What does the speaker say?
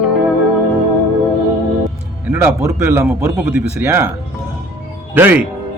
என்னடா பொறுப்பே இல்லாம பொறுப்பை பத்தி பேசுறியா? டேய்.